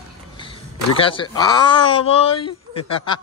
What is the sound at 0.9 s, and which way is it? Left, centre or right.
Speech, centre.